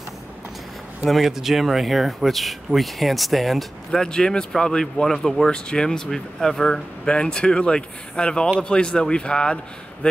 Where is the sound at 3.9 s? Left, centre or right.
Centre.